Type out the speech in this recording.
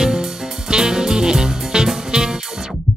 (no speech)